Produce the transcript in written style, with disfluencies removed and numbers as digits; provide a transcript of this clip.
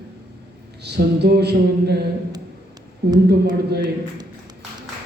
ಸಂತೋಷವನ್ನು ಉಂಟು ಮಾಡ್ತಾ.